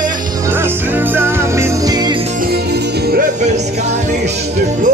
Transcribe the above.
Lăsând amintiri, repezi ca niște flori.